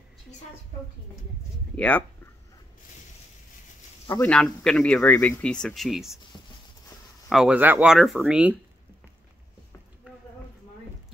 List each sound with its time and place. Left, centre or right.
1.8 s speech: centre
4.3 s speech: centre
6.3 s a sound: centre
7.2 s speech: centre